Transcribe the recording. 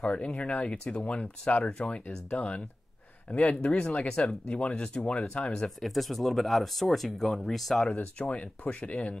Part in here now, you can see the one solder joint is done. And the reason, like I said, you want to just do one at a time is if this was a little bit out of sorts, you could go and resolder this joint and push it in.